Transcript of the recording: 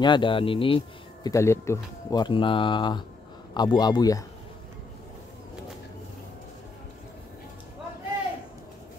Dan ini kita lihat tuh warna abu-abu ya.